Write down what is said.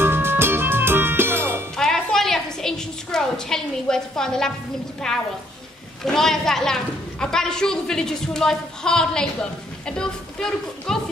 I finally have this ancient scroll telling me where to find the lamp of limited power. When I have that lamp, I'll banish all the villagers to a life of hard labour and build a golf.